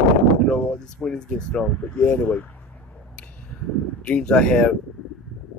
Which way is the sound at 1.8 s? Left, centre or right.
Left.